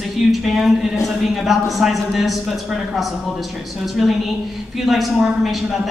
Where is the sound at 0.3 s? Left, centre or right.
Centre.